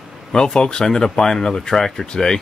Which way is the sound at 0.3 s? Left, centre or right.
Centre.